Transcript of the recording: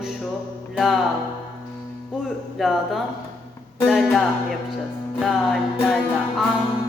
Şu la. Bu la'dan la la yapacağız. La la la. An.